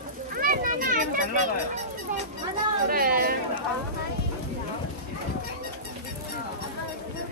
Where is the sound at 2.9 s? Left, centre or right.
Right.